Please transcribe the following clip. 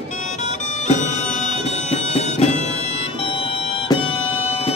(no speech)